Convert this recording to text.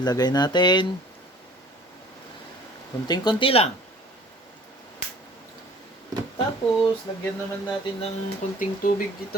Lagay natin. Kunting-kunti lang. Tapos, lagyan naman natin ng kunting tubig ito.